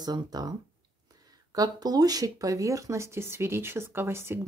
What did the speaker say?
Зонта как площадь поверхности сферического сегмента.